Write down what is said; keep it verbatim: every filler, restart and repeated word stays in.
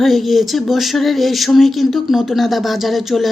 হয়ে গিয়েছে। বৎসরের এই সময় কিন্তু নতুন আদা বাজারে চলে।